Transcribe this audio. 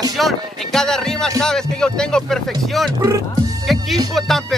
En cada rima sabes que yo tengo perfección. ¡Qué equipo tan